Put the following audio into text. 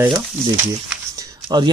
आएगा, देखिए। और।